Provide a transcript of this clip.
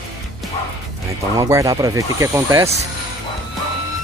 Então vamos aguardar para ver o que que acontece.